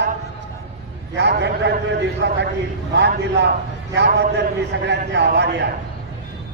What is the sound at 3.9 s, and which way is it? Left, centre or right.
A man's voice, right.